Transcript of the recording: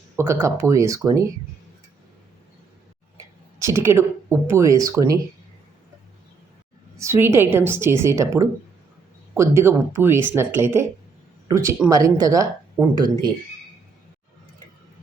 ఒక కప్పు వేసుకొని, చిటికెడు ఉప్పు వేసుకొని, స్వీట్ ఐటమ్స్ చేసేటప్పుడు కొద్దిగా ఉప్పు వేసినట్లయితే రుచి మరింతగా ఉంటుంది.